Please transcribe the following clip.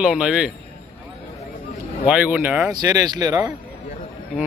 ఉన్నాయి వాయుగుండా సేరేసలేరా?